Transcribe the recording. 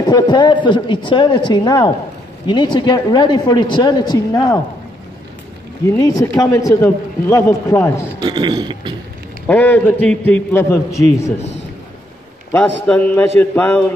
Prepared for eternity now. You need to get ready for eternity now. You need to come into the love of Christ. Oh, the deep, deep love of Jesus. Vast, unmeasured, bound.